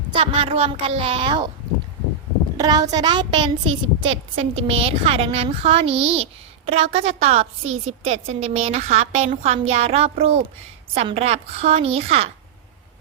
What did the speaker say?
จับมารวมกันแล้ว เราจะได้เป็น 47 เซนติเมตรค่ะ ดังนั้นข้อนี้เราก็จะตอบ 47 เซนติเมตรนะคะ เป็นความยาวรอบรูปสำหรับข้อนี้ค่ะ